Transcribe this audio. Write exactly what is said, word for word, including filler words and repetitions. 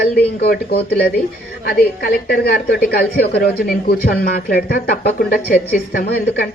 ఇంకోటి కోతులది. అది కలెక్టర్ గారితో కలిసి ఒక రోజు నేను కూర్చొని మాట్లాడతా, తప్పకుండా చర్చిస్తాము. ఎందుకంటే.